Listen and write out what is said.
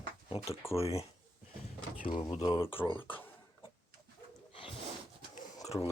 Отакої тілобудови кролик. Кролик.